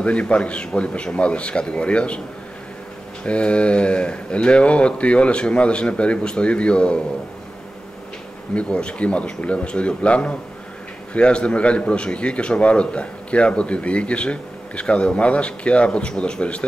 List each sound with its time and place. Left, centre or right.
0.0 s a man's voice: left
3.3 s a man's voice: left
8.5 s a man's voice: centre